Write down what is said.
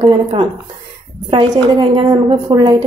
അങ്ങനെ കാണാം. ഫ്രൈ ചെയ്ത് കഴിഞ്ഞാൽ നമുക്ക് ഫുള്ളായിട്ട്.